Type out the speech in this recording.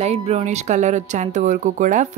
Light brownish colour వచ్చేంత వరకు కూడా.